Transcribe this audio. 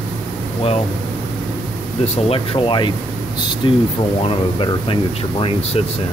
Well, this electrolyte stew, for want of a better thing, that your brain sits in.